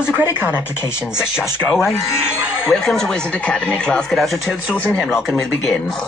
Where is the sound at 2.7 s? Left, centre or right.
Centre.